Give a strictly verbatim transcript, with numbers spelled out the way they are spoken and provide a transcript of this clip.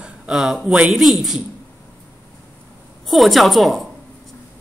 呃微粒体，或叫做。